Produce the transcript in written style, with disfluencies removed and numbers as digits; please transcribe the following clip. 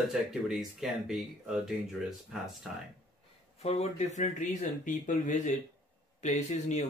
Such activities can be a dangerous pastime. For what different reason people visit places near